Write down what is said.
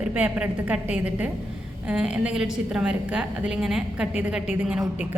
ഒരു പേപ്പർ എടുത്ത് കട്ട് ചെയ്തിട്ട് എന്തെങ്കിലും ഒരു ചിത്രം വരയ്ക്കുക, അതിലിങ്ങനെ കട്ട് ചെയ്ത് കട്ട് ചെയ്ത് ഇങ്ങനെ ഒട്ടിക്കുക.